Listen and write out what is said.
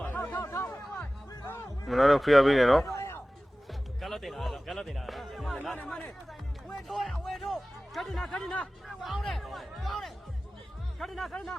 မနာတော့ free ပေးနေနော်။ ကလော့တင်လာတော့ကလော့တင်လာ ဝေထိုးဝေထိုးကတိနာကတိနာကောင်းတယ်ကောင်းတယ်ကတိနာကတိနာ။